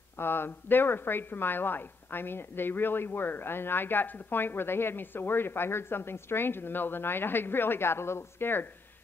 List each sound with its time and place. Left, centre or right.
0.2 s a woman's voice: left